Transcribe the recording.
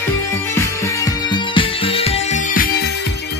(no speech)